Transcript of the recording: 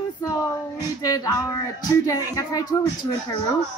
So we did our 2-day Inca Trail tour with two in Peru.